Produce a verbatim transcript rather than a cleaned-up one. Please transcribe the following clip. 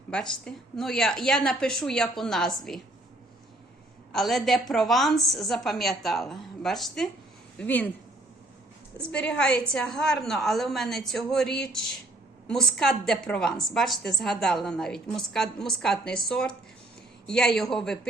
Бачите? Ну, я, я напишу, як у назві. Але де Прованс, запам'ятала. Бачите? Він зберігається гарно, але в мене цьогоріч Мускат де Прованс. Бачите, згадала навіть мускат, мускатний сорт. Я його виписую.